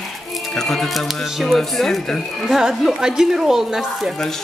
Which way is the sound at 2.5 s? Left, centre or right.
Centre.